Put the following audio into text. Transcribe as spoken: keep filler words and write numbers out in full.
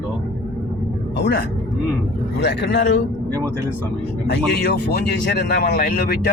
అవునా? ఉమ్, ఇప్పుడు ఎక్కడున్నారు? ఏమో తెలియదు స్వామి. అయ్యయ్యో, ఫోన్ చేశారు ఇందా, మన లైన్లో పెట్టా.